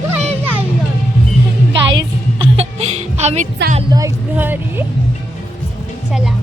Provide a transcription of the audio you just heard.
गाईस, आम्ही चाललोय घरी. चला.